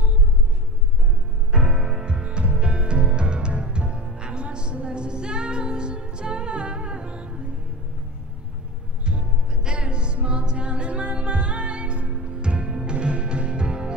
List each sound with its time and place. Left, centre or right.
1.5 s music: right
9.0 s music: right